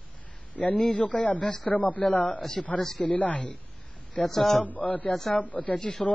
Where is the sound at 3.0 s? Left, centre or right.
Left.